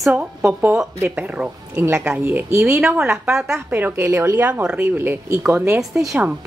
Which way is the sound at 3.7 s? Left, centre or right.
Right.